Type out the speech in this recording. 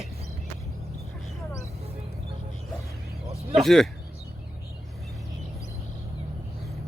그렇지.